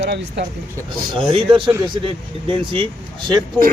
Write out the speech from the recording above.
વિસ્તારથી. હરિદર્શન રેસિડેન્સી, શેખપુર.